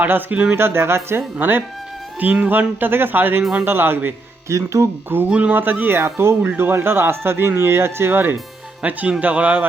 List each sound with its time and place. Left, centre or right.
0.0 s speech: right
0.5 s speech: right
1.4 s speech: right
2.1 s speech: right
3.6 s speech: right
4.4 s speech: right
5.0 s speech: right
5.3 s speech: right
5.9 s speech: right
8.8 s speech: right